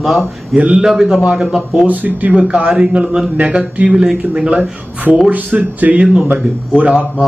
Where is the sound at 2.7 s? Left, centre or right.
Right.